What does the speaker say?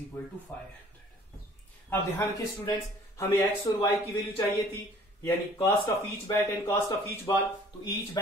Equal to 500। अब ध्यान रखिए स्टूडेंट्स, हमें x और y की वैल्यू चाहिए थी, यानी cost of each bat and cost of each ball। तो ईच।